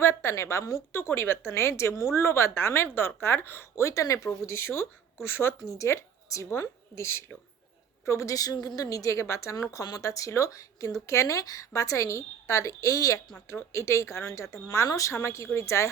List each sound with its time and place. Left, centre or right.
0.0 s a woman's voice: left
13.5 s speech: left